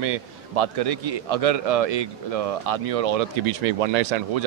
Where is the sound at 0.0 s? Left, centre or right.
Right.